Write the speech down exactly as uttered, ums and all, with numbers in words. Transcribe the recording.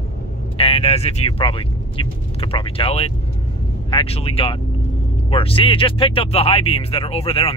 And as if you probably, you could probably tell, it actually got worse. See, it just picked up the high beams that are over there on